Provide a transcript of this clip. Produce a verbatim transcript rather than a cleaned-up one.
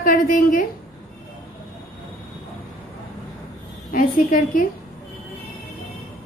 कर देंगे ऐसे करके।